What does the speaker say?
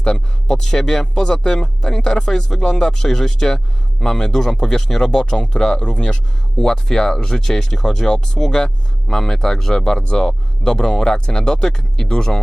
Pod siebie. Poza tym ten interfejs wygląda przejrzyście. Mamy dużą powierzchnię roboczą, która również ułatwia życie, jeśli chodzi o obsługę. Mamy także bardzo dobrą reakcję na dotyk i dużą